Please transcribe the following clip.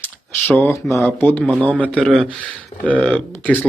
Що на подманометр.